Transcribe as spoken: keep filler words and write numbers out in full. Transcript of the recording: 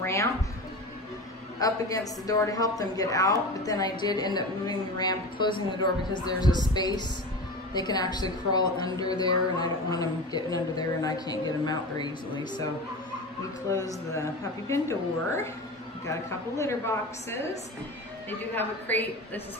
Ramp up against the door to help them get out, but then I did end up moving the ramp, closing the door because there's a space they can actually crawl under there, and I don't want them getting under there and I can't get them out very easily. So we closed the puppy pen door. We've got a couple litter boxes. They do have a crate. This is